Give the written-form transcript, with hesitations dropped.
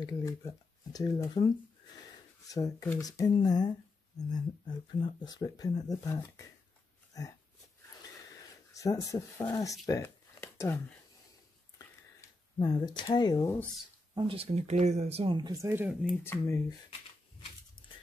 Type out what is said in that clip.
Fiddly, but I do love them. So it goes in there and then open up the split pin at the back there. So that's the first bit done. Now the tails, I'm just going to glue those on because they don't need to move.